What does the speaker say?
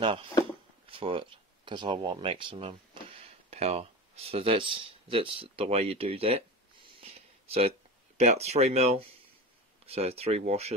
Enough for it, because I want maximum power. So that's the way you do that. So about 3 mil, so 3 washes.